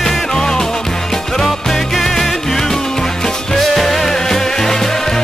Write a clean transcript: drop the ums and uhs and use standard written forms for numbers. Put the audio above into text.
Arms that are begging you to stay.